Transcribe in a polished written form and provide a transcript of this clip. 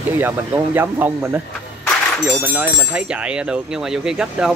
Chứ giờ mình cũng không dám phong mình á. Ví dụ mình nói mình thấy chạy được nhưng mà nhiều khi khách không.